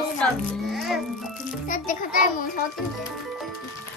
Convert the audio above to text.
だって硬いもん触ってみて。